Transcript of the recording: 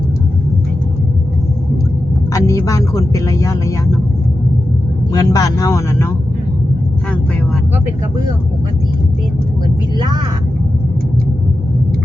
อันนี้บ้านคนเป็นระยะระยะเนาะ เหมือนบ้านเฮาน่ะเนาะ ทางไปวัด ก็เป็นกระเบื้องปกติเป็นเหมือนวิลล่า